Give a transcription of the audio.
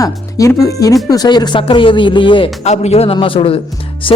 இனிப்பு செய்யறதுக்கு சர்க்கரை எதுவும் இல்லையே அப்படின்னு சொல்லி அந்த அம்மா சொல்லுது.